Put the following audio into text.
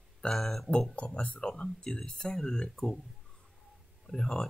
តើបូកគ្រាប់បាល់សរុបហ្នឹងជាលេខសេសឬលេខគូឧទាហរណ៍។